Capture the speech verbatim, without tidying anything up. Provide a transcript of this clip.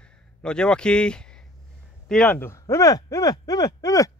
Lo llevo aquí tirando.